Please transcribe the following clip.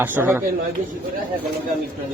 800 টাকা। অনেকে লয় বেশি করে, হ্যাঁ, আমি।